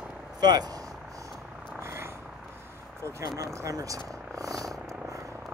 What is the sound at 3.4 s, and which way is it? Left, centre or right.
Purr, right.